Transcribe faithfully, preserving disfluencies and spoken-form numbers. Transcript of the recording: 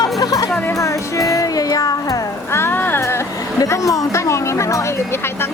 สวัสดีค่ะ ชื่อยาย่าค่ะ เออ เดี๋ยวต้องมองต้องมอง อันนี้นี่มโนเองหรือมีใครตั้ง